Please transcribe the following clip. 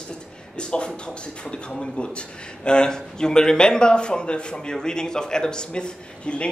Is often toxic for the common good. You may remember from your readings of Adam Smith, he linked